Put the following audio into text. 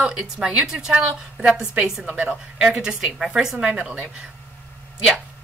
It's my YouTube channel without the space in the middle. Erica Justine, my first and my middle name. Yeah.